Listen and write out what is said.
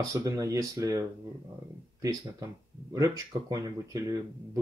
Особенно если песня там рэпчик какой-нибудь или